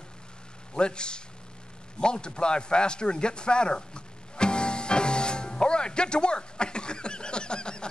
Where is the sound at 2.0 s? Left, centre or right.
Left.